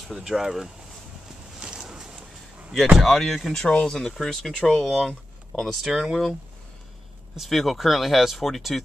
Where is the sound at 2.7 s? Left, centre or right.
Centre.